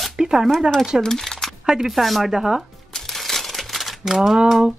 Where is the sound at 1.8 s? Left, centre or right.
Centre.